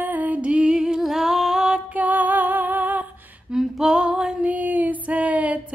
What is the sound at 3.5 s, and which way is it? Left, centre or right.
Female singing, centre.